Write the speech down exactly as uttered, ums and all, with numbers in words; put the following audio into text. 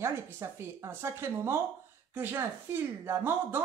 Et puis ça fait un sacré moment que j'ai un filament dans